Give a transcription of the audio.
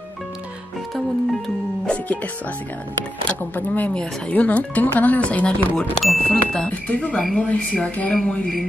Está bonito. Así que eso, básicamente. Acompáñame en mi desayuno. Tengo ganas de desayunar yogur con fruta. Estoy dudando de si va a quedar muy lindo.